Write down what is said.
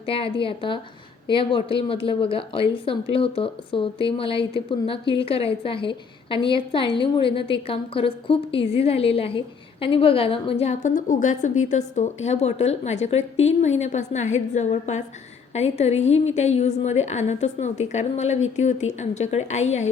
त्याआधी आता या बॉटलमधलं बघा ऑइल संपलं होतं, सो ते मला इथे पुन्हा फिल करायचं आहे. आणि या चाळणीमुळे ना ते काम खरंच खूप इझी झालेलं आहे. आणि बघा ना, म्हणजे आपण उगाच भीत असतो. ह्या बॉटल माझ्याकडे 3 महिन्यापासून आहेत जवळपास आणि तरीही मी त्या यूजमध्ये आणतच नव्हती, कारण मला भीती होती. आमच्याकडे आई आहे.